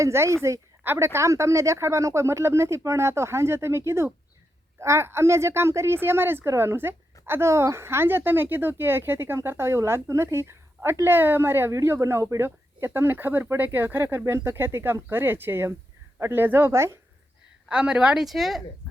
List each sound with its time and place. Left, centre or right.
0.0 s a woman's voice: right
17.7 s speech: centre